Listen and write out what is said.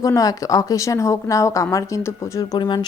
কোনো অকেশন হোক না হোক, আমার কিন্তু প্রচুর পরিমাণ।